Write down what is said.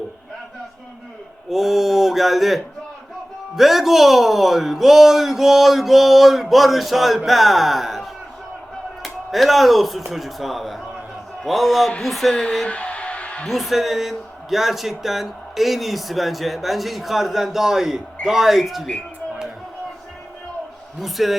Oo, geldi. Ve gol! Gol gol gol Barış Alper. Helal olsun çocuk sana be. Vallahi bu senenin gerçekten en iyisi bence. Bence Icardi'den daha iyi. Daha etkili. Aynen. Bu sene.